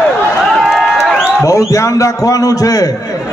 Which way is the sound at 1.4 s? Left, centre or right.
Left.